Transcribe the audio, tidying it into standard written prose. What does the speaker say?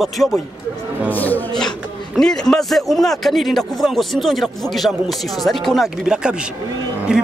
Batuyoboye. Maze umwaka nirinda kuvuga ngo sinzongera kuvuga ijambo umusifuzi, ariko ntabwo ibi birakabije. Ibi.